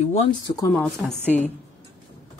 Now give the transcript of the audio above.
He wants to come out and say.